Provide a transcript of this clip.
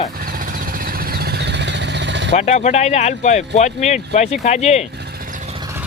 ફટાફટ આવી જા હાલ, 5 મિનિટ પછી ખાજે.